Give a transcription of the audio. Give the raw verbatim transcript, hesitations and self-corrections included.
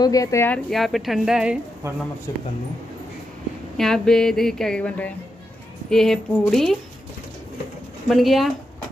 हो गया तैयार। यहाँ पे ठंडा है, और नमक चेक कर लूँ। यहाँ पे देखिए क्या क्या बन रहा है। ये है पूड़ी बन गया।